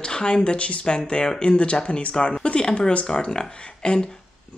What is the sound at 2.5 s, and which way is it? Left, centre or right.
Speech, left.